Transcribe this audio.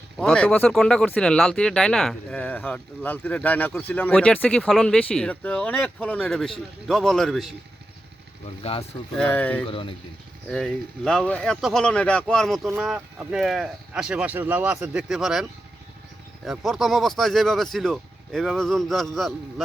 গত বছর কোনটা করছিলেন, লাল তীরের ডাইনা? হ্যাঁ, লাল তীরে ডাইনা করছিলাম। ওইটার চেয়ে কি ফলন বেশি? এটা তো অনেক ফলন, এটা বেশি, ডবলের বেশি। গাছও তো লাস্টিং করে অনেকদিন। এই লাউ এত ফলন এটা কোয়ার মতো না। আপনি আশেপাশে লাউ আছে দেখতে পারেন। প্রথম অবস্থায় যেভাবে ছিল এইভাবে।